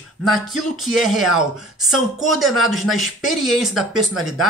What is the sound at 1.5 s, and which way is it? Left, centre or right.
Speech, centre.